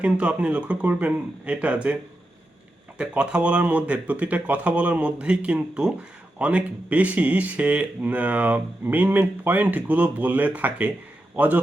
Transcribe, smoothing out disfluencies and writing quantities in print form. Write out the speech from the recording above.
কিন্তু আপনি লক্ষ্য করবেন এটা যে একটা কথা বলার মধ্যে, প্রতিটা কথা বলার মধ্যেই কিন্তু অনেক বেশি সে মেইন মেইন পয়েন্টগুলো বলে থাকে। অযথা।